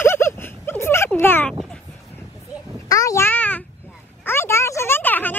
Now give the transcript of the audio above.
It's not there. Oh yeah. Oh my gosh, you've been there, Hannah.